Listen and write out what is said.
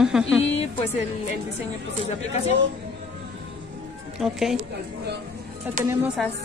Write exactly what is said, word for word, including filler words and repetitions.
Y pues el, el diseño pues es de aplicación. Ok. La tenemos.